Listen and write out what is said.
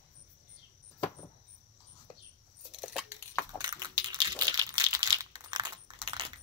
(no speech)